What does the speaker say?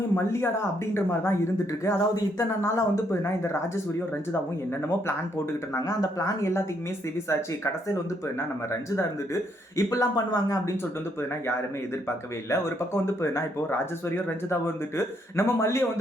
மல்லியாடா அப்படின்ற மாதிரி தான் இருந்துட்டு இருக்கு. அதாவது இத்தனை நாளா வந்து பார்த்தீங்கன்னா இந்த ராஜேஸ்வரியும் ரஞ்சிதாவும் என்னென்னமோ பிளான் போட்டுக்கிட்டு இருந்தாங்க. அந்த பிளான் எல்லாத்துக்குமே செவிசாச்சு. கடைசியில் வந்து பார்த்தீங்கன்னா நம்ம ரஞ்சிதா இருந்துட்டு இப்படிலாம் பண்ணுவாங்க அப்படின்னு சொல்லிட்டு வந்து பார்த்தீங்கன்னா யாருமே எதிர்பார்க்கவே இல்லை. ஒரு பக்கம் வந்து பார்த்தீங்கன்னா இப்போ ராஜேஸ்வரியும் ரஞ்சிதாவும் வந்துட்டு நம்ம மல்லியை வந்து